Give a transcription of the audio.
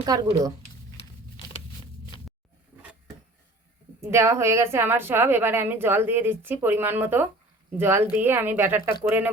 লঙ্কার গুঁড়ো দেওয়া হয়ে গেছে আমার সব। এবারে আমি জল দিয়ে দিচ্ছি পরিমাণ মতো। জল দিয়ে আমি ব্যাটারটা করে নেব।